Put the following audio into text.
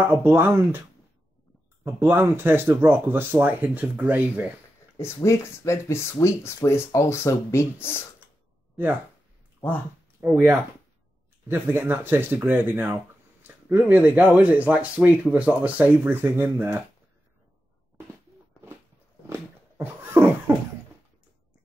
A bland taste of rock with a slight hint of gravy. It's weird 'cause it's meant to be sweets, but it's also mince. Yeah. Wow. Oh yeah. Definitely getting that taste of gravy now. Doesn't really go, is it? It's like sweet with a sort of a savoury thing in there.